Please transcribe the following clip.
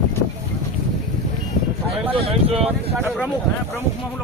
300, 300. પ્રમુખ.